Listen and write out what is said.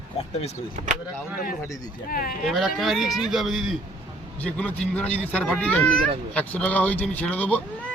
একটা মিস করেছি, রাউন্ডটা পুরো ফাটিয়ে দিয়েছি। এবার একখানা রিস্ক নিতে হবে দিদি, যে কোনো তিনখানা যদি স্যার ফাটিয়ে দেয় 100 টাকা হয়েছে, আমি ছেড়ে দেবো।